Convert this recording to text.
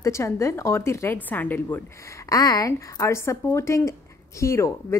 Chandan or the red sandalwood. And our supporting hero,